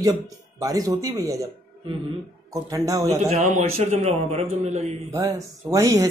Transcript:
जब बारिश होती है भैया, जब खूब ठंडा हो जाता है, तो जहाँ मॉइस्चर जम रहा है वहाँ बर्फ जमने लगेगी। बस वही है।